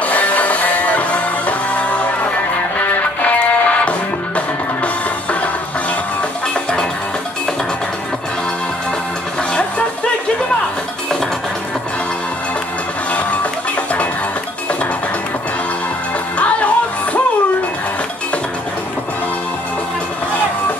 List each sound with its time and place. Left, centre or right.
0.0 s music: left
16.3 s music: left